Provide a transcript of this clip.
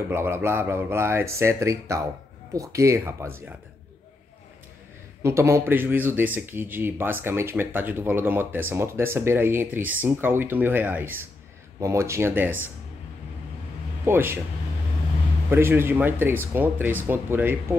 Blá blá blá blá blá blá, etc e tal. Por quê, rapaziada? Não tomar um prejuízo desse aqui de basicamente metade do valor da moto dessa. A moto dessa beira aí entre 5 a 8 mil reais. Uma motinha dessa. Poxa, prejuízo de mais de 3 conto, 3 conto por aí. Pô,